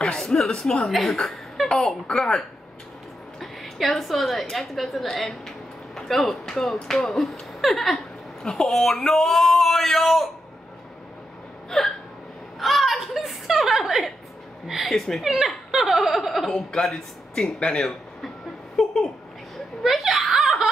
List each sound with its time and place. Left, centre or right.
0.0 s a sound: centre
0.5 s speech: centre
1.2 s chuckle: centre
1.8 s speech: centre
3.3 s a woman's voice: centre
11.7 s speech: centre
12.5 s a sound: centre
14.7 s speech: centre
16.7 s a man's voice: centre
19.8 s chuckle: centre